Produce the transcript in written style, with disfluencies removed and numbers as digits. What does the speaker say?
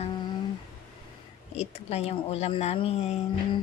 Ito lang yung ulam namin.